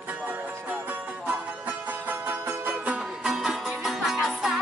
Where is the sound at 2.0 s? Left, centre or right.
Right.